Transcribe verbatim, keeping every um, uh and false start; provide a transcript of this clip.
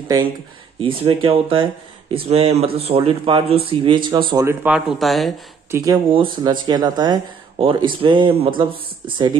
Tank, इसमें क्या होता है, इसमें मतलब सॉलिड पार्ट, जो सीवेज का सॉलिड पार्ट होता है, ठीक है, वो स्लज कहलाता है। और इसमें मतलब सेडी।